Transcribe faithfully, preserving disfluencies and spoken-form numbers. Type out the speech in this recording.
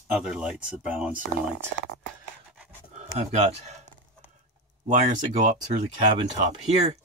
Other lights, the balancer lights. I've got wires that go up through the cabin top here.